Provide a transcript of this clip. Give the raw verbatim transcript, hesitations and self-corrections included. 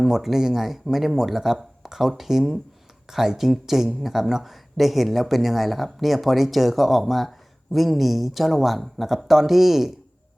หมดหรือยังไง ไม่ได้หมดแล้วครับเขาทิ้งไข่จริง ๆ นะครับเนาะได้เห็นแล้วเป็นยังไงล่ะครับเนี่ยพอได้เจอก็ออกมาวิ่งหนีเจ้าละวันนะครับ ตอนที่